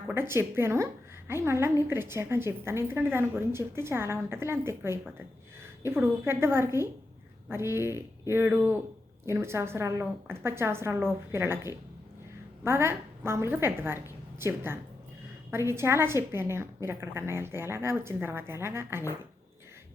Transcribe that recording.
కూడా చెప్పాను. అవి మళ్ళీ మీ ప్రత్యేకంగా చెప్తాను, ఎందుకంటే దాని గురించి చెప్తే చాలా ఉంటుంది, లేకపోతే ఎక్కువైపోతుంది. ఇప్పుడు పెద్దవారికి మరి 7-8 సంవత్సరాల్లో, అది 10 సంవత్సరాల్లో పిల్లలకి బాగా మామూలుగా పెద్దవారికి చెబుతాను. మరి చాలా చెప్పాను నేను, మీరు ఎక్కడికన్నా వెళ్తే ఎలాగా, వచ్చిన తర్వాత ఎలాగా అనేది.